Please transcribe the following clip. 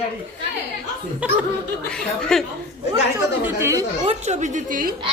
ওর ছবি দিতি।